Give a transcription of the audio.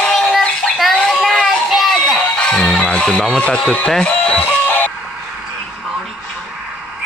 응, 맞아. 너무 따뜻해?